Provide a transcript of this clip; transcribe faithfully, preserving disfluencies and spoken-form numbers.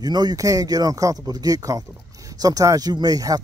You know you can get uncomfortable to get comfortable. Sometimes you may have